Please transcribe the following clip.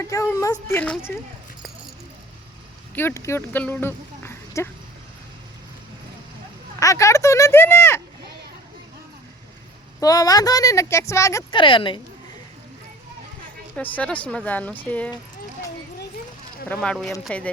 કેવું મસ્તીનું છે, cute cute ગલુડું. જો, આ કરતું નથી ને તો વાંધો નહીં ને, ક્યાંક સ્વાગત કરે નહીં. તો સરસ મજાનું છે, રમાડવું એમ થઈ જાય.